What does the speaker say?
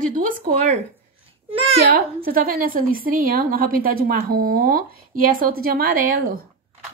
De duas cores. Não. Aqui, ó. Você tá vendo essa listrinha? Nós vamos pintar de marrom e essa outra de amarelo.